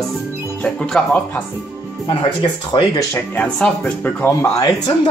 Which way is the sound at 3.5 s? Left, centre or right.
Centre.